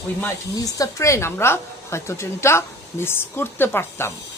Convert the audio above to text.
We might miss the train. আমরা হয়তো ট্রেনটা মিস করতে পারতাম।